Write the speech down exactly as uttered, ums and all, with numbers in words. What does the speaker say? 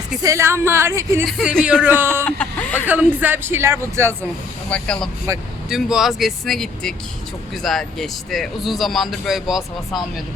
Selamlar, hepinizi seviyorum. Bakalım güzel bir şeyler bulacağız mı? Bakalım. Bak, dün Boğaz gezisine gittik. Çok güzel geçti. Uzun zamandır böyle Boğaz havası almıyorduk.